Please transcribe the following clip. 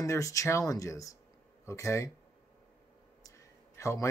There's challenges, okay? Help my